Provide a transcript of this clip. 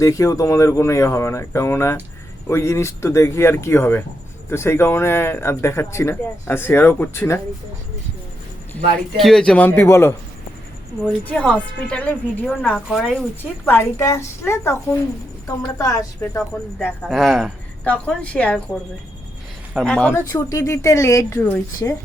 দেখিয়েও তোমাদের কোনো ইয়ে হবে না, কেননা ওই জিনিস তো দেখি আর কি হবে, তো সেই কারণে আর দেখাচ্ছি না আর শেয়ারও করছি না। বাড়িতে কি হয়েছে মাম্পি বলো? বলছি হসপিটালে ভিডিও না করাই উচিত, বাড়িতে আসলে তখন তোমরা তো আসবে, তখন দেখা, হ্যাঁ তখন শেয়ার করবে। আর এখনো ছুটি দিতে লেট রয়েছে।